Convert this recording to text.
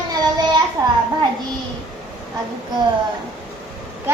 महिन्याला लय असा भाजी अजून.